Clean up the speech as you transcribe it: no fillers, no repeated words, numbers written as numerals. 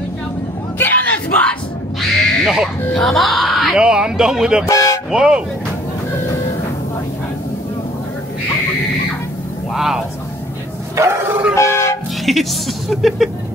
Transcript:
Get on this bus! No. Come on! No, I'm done with the... Whoa! Wow. Jesus.